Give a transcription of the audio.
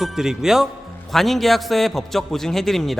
드리고요. 관인계약서에 법적 보증해드립니다.